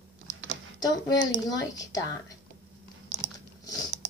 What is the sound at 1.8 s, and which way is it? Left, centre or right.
Speech, centre.